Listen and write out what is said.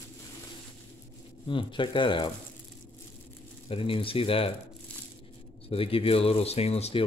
Check that out. I didn't even see that. So they give you a little stainless steel